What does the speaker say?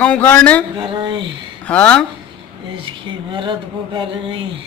उखाड़ने? हाँ, इसकी मर्द को कर रही।